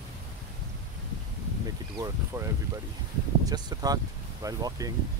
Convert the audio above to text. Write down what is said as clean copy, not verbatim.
Make it work for everybody. Just a thought while walking.